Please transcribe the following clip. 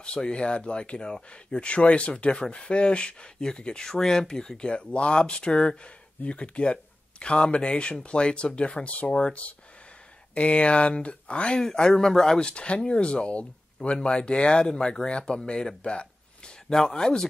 So you had, like, your choice of different fish. You could get shrimp, you could get lobster, you could get combination plates of different sorts. And I remember I was 10 years old when my dad and my grandpa made a bet. Now, I was a